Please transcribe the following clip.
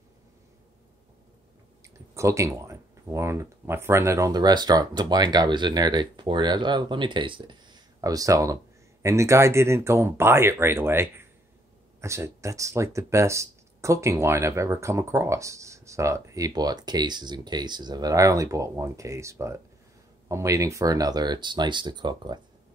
Cooking wine. My friend that owned the restaurant, the wine guy was in there, they poured it. I was, oh, let me taste it. I was telling him. And the guy didn't go and buy it right away. I said, that's like the best cooking wine I've ever come across. So he bought cases and cases of it. I only bought one case, but I'm waiting for another. It's nice to cook with.